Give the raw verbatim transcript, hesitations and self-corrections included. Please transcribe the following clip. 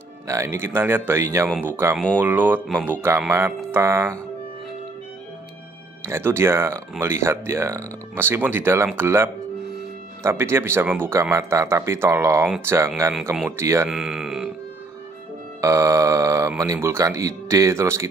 Nah, ini kita lihat bayinya membuka mulut, membuka mata. Nah, itu dia melihat ya, meskipun di dalam gelap, tapi dia bisa membuka mata. Tapi tolong jangan kemudian eh, menimbulkan ide terus kita.